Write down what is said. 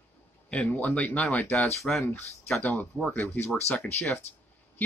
And one late night, my dad's friend got done with work. He's worked second shift. He